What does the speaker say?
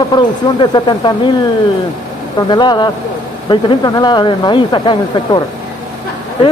Producción de 70.000 toneladas, 20.000 toneladas de maíz acá en el sector.